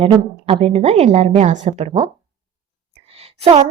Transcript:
அப்படின்னு தான் எல்லாருமே ஆசைப்படுவோம். ஸோ.